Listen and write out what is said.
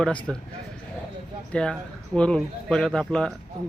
असतं, त्यावरून परत आपला.